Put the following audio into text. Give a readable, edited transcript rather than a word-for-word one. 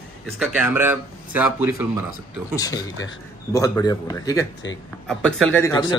इसका कैमरा से आप पूरी फिल्म बना सकते हो। ठीक है, बहुत बढ़िया फोन है। ठीक है, ठीक। अब पिक्सल का दिखा दूं।